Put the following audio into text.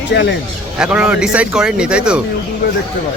Challenge. এখনো decide করেননি, তাই তো? ইউটিউবে দেখতে পাবেন।